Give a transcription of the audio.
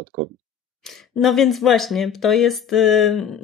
No więc właśnie, to jest.